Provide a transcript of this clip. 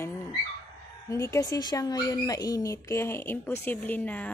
Hindi kasi siya ngayon mainit, kaya imposible na.